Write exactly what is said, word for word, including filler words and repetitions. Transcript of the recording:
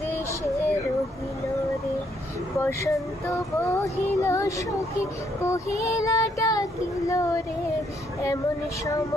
সে রহিল রে। বসন্ত বহিল সখী কহিলা ডাকিল রে, এমন সময়।